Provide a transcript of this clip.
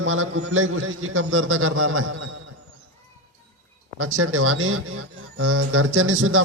तुम्हाला कुठल्याही गोष्टीची कमतरता करणार नाही, लक्षात ठेवा. आणि घरच्यांनी सुद्धा.